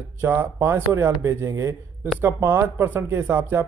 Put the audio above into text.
500 रियाल भेजेंगे तो इसका 5% के हिसाब से आप।